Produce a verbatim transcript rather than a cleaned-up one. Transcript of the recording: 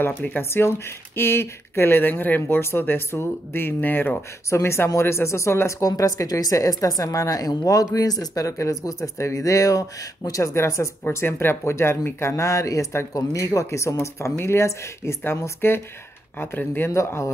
La aplicación y que le den reembolso de su dinero. So, mis amores, esas son las compras que yo hice esta semana en Walgreens. Espero que les guste este video. Muchas gracias por siempre apoyar mi canal y estar conmigo. Aquí somos familias y estamos que aprendiendo a